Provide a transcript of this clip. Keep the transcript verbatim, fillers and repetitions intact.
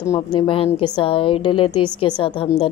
तुम अपनी बहन के साइड लेती, इसके साथ हमदर्द।